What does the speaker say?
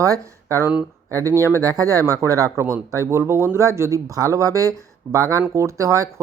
হয়, কারণ অ্যাডেনিয়ামে দেখা যায় মাকড়ের আক্রমণ। তাই বলবো বন্ধুরা, যদি ভালোভাবে বাগান করতে হয়,